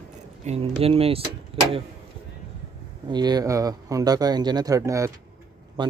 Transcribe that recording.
Engine में इसके ये होंडा का इंजन है, 1.